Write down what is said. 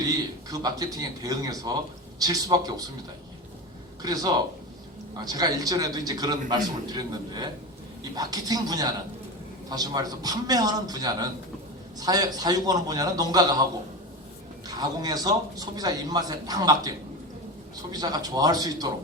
그 마케팅에 대응해서 질 수밖에 없습니다. 이게. 그래서 제가 일전에도 이제 그런 말씀을 드렸는데 이 마케팅 분야는 다시 말해서 판매하는 분야는 사육하는 분야는 농가가 하고 가공해서 소비자 입맛에 딱 맞게 소비자가 좋아할 수 있도록.